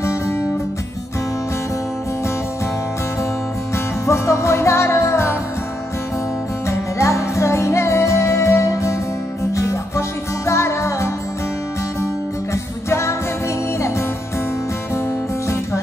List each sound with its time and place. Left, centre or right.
0.0 s music: left
3.7 s music: left
6.7 s music: left
13.7 s music: left